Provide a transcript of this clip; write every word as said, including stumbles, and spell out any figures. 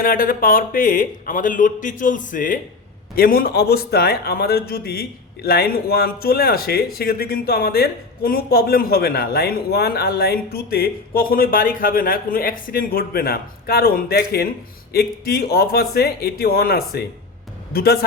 জেনারেটরের পাওয়ার পেয়ে আমাদের লোডটি চলছে। এমন অবস্থায় আমাদের যদি লাইন ওয়ান চলে আসে, সেক্ষেত্রে কিন্তু আমাদের কোনো প্রবলেম হবে না। লাইন ওয়ান আর লাইন টুতে কখনোই বাড়ি খাবে না, কোনো অ্যাক্সিডেন্ট ঘটবে না। কারণ দেখেন, একটি অফ আছে, এটি অন আছে, দুটা।